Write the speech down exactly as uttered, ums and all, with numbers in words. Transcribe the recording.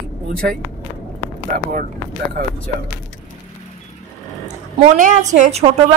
পৌঁছাই, তারপর দেখা হচ্ছে আবার। মনে আছে ছোটবেলা।